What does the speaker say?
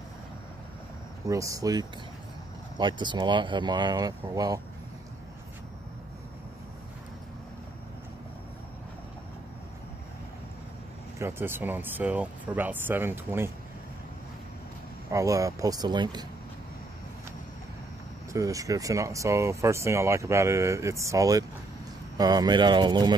Real sleek. Like this one a lot. Had my eye on it for a while. Got this one on sale for about $720. I'll post a link to the description. So first thing I like about it, it's solid, made out of aluminum.